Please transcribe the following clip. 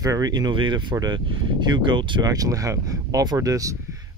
Very innovative for the Huggoat to actually have offer this.